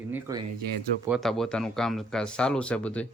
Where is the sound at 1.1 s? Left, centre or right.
Centre.